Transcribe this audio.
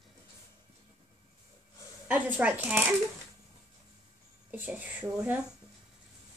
I just write can. It's just shorter.